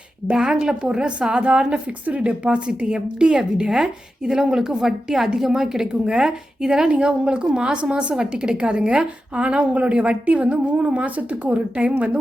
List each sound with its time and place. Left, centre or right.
0.3 s a woman's voice: centre